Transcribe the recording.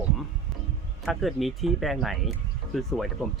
ผม ถ้าเกิดมีที่แปลงไหนสวยๆเดี๋ยวผม